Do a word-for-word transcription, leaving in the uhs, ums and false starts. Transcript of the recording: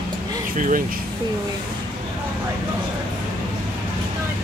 It's free range. Free range.